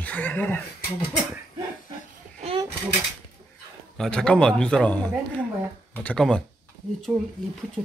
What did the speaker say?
먹어, 먹어. 먹어. 아, 잠깐만, 윤설아. 만드는 거야. 아, 잠깐만. 이 부추.